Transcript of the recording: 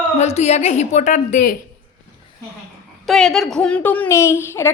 বল তুই আগে হিপোটার দে। তো এদের ঘুম টুম নেই, এরা।